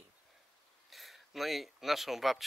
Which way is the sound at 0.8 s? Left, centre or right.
Centre.